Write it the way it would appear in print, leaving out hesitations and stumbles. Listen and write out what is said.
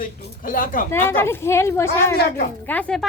একটু খালি আকাম। তাড়াতাড়ি খেলবো সারাটা দিন গাছে।